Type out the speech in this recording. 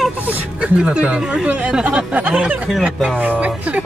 큰일 났다. 큰일 났다.